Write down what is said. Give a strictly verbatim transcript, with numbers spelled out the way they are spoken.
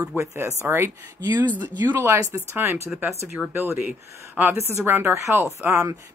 With this, all right? Use, utilize this time to the best of your ability. Uh, this is around our health. Um,